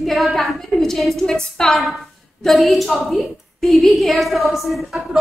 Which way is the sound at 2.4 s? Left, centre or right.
Centre.